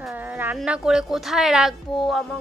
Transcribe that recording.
রান্না করে কোথায় রাখবো, আমার।